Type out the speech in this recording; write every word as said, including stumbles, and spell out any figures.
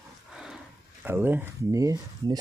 Але не, не.